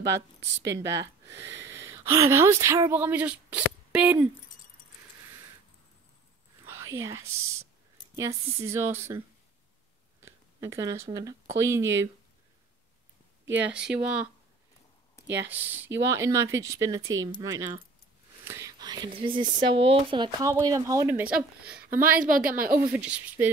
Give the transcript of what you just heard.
Bad spin bear. Oh, that was terrible. Let me just spin. Oh, yes. Yes, this is awesome. My goodness, I'm going to clean you. Yes, you are. Yes, you are in my fidget spinner team right now. Oh my goodness, this is so awesome. I can't believe I'm holding this. Oh, I might as well get my other fidget spinner.